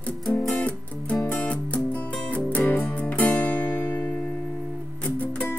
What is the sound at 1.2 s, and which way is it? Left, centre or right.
Music, centre.